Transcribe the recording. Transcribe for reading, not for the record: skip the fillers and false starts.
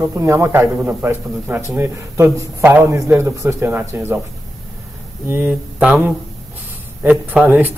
Защото няма как да го направиш по друг начин. И то файла не изглежда по същия начин изобщо. И там е това нещо.